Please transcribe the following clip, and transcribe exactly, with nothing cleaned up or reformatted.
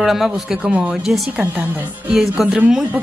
Programa busqué como Jessie cantando y encontré muy poquito.